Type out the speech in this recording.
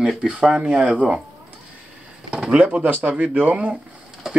Επιφάνεια εδώ. Βλέποντας τα βίντεο μου,